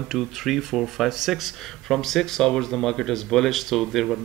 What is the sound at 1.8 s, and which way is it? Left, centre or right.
Speech, centre.